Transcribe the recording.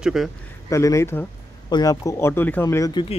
चुका है, पहले नहीं था। और यहाँ आपको ऑटो लिखा मिलेगा क्योंकि।